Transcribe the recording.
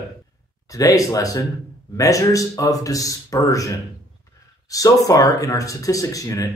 Today's lesson, measures of dispersion. So far in our statistics unit,